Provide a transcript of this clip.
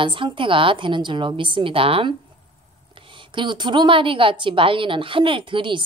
상태가 되는 줄로 믿습니다. 그리고 두루마리 같이 말리는 하늘들이.